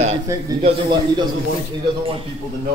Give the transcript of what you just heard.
He doesn't want people to know.